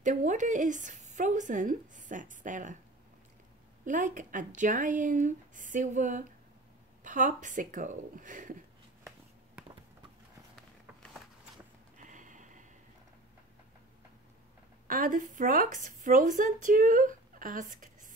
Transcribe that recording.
The water is frozen, said Stella, like a giant silver popsicle. Are the frogs frozen too? Asked.